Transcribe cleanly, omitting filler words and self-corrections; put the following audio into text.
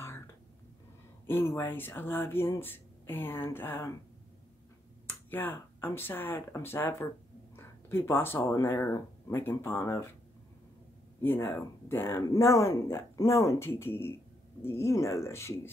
Tired. Anyways, I love yous, and yeah, I'm sad. I'm sad for the people I saw in there making fun of, you know, them. Knowing TT, you know that she's